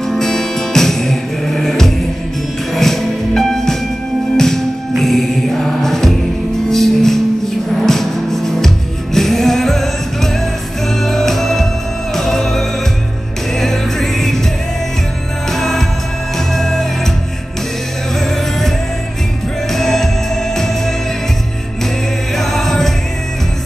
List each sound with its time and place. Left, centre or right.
0.0 s music: centre
15.5 s music: centre
18.2 s music: centre
19.7 s music: centre
22.3 s music: centre